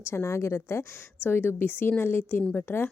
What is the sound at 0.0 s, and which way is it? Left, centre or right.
A woman's voice, left.